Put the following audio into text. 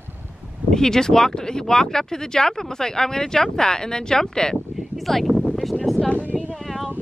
He just walked up to the jump and was like, I'm going to jump that, and then jumped it. He's like, there's no stopping me now.